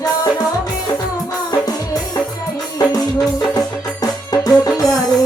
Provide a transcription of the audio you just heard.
জনমে তোমাকে চাইব, যদি আরে।